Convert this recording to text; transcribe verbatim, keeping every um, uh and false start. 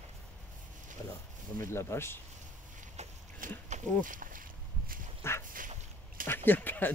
Voilà, on va mettre de la bâche. Oh, il y a plein.